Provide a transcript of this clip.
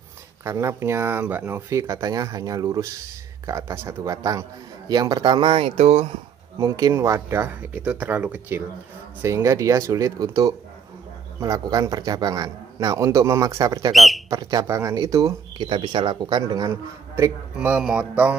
Karena punya Mbak Novi katanya hanya lurus ke atas satu batang. Yang pertama itu mungkin wadah itu terlalu kecil sehingga dia sulit untuk melakukan percabangan. Nah, untuk memaksa percabangan itu kita bisa lakukan dengan trik memotong.